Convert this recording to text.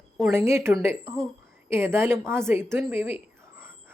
ഉണങ്ങിയിട്ടുണ്ട്. ഓ, ഏതായാലും ആ സൈത്തൂൻ ബീവി.